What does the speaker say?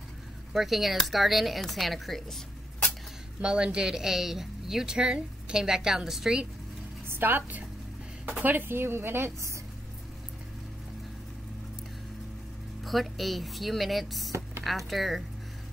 Working in his garden in Santa Cruz. Mullen did a U-turn, came back down the street, stopped, put a few minutes after